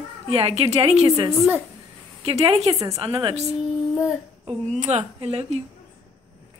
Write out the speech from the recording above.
Yeah, give Daddy kisses. Give Daddy kisses on the lips. Oh, mwah, I love you.